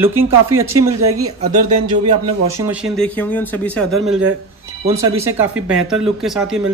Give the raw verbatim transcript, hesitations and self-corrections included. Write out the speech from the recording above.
Looking काफ़ी अच्छी मिल जाएगी। अदर देन जो भी आपने वॉशिंग मशीन देखी होंगी उन सभी से अदर मिल जाए, उन सभी से काफ़ी बेहतर लुक के साथ ये मिल।